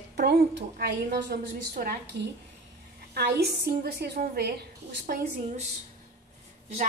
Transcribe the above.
Pronto, aí nós vamos misturar aqui. Aí sim vocês vão ver os pãezinhos já.